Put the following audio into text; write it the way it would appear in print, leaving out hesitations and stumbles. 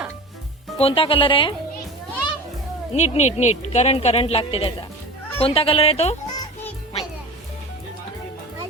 कोणता कलर आहे? नीट नीट नीट, current current लागते त्याचा. कोणता कलर आहे तो?